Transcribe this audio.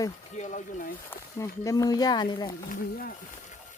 เคียวเราอยู่ไหน นี่ได้มือย่านี่แหละ มือย่า